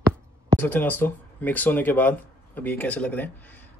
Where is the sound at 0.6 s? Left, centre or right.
Centre.